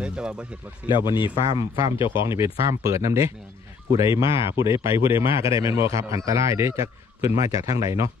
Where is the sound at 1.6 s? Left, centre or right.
Right.